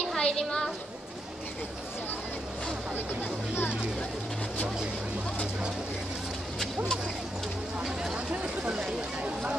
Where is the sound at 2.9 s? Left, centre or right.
Left.